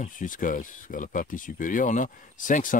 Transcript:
Jusqu'à la partie supérieure, on a 5